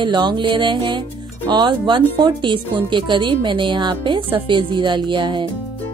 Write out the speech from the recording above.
लौंग ले रहे हैं और 1/4 टीस्पून के करीब मैंने यहाँ पे सफ़ेद ज़ीरा लिया है।